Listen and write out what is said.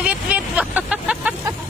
Bit-bit ba?